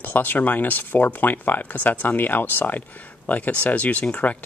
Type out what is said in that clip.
Plus or minus 4.5, because that's on the outside, like it says, using correct